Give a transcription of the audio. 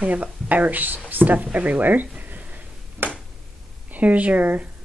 They have Irish stuff everywhere. Here's your